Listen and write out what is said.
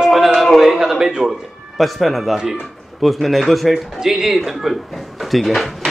55,000 रुपये शादाब भाई जोड़ के। 55,000 जी। तो उसमें नेगोशिएट? जी जी बिल्कुल। ठीक है।